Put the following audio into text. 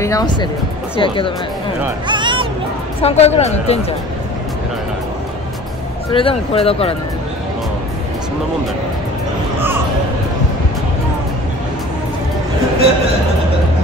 り直してるよ、日焼け止め。偉い。 3回ぐらい塗ってんじゃん。偉い偉い。それでもこれだからね。うん、そんなもんだよ。